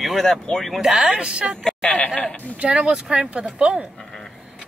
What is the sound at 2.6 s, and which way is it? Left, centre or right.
Speech, right.